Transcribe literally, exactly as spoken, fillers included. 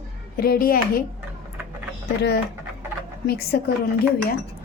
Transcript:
Ready आहे. तर mix करून घेऊया.